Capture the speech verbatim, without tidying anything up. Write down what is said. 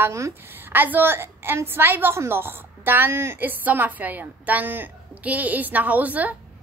Also, ähm, zwei Wochen noch. Dann ist Sommerferien. Dann gehe ich nach Hause.